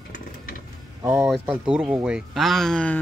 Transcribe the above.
Oh, es para el turbo, güey. Ah.